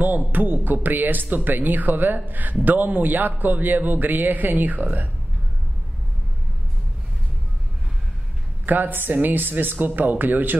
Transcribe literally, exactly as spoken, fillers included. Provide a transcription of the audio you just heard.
Mom puku prijestupe njihove, domu Jakovljevu grijehe njihove. Kad se mi svi skupa uključili.